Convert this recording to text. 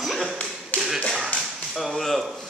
Oh, hold up.